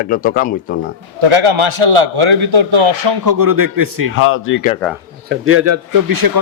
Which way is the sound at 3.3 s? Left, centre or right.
Right.